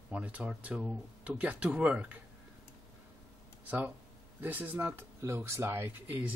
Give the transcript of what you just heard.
monitor to get to work. So this is not looks like easy.